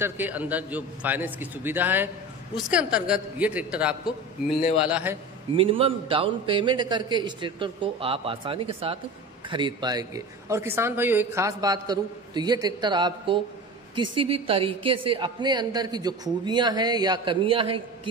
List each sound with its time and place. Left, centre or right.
0.0 s a man's voice: centre
5.6 s a woman's voice: right